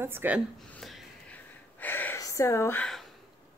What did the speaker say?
That's good. So.